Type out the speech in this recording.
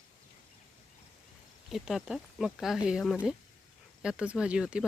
इथं आता मका आहे यामध्ये, यातच भाजी होती.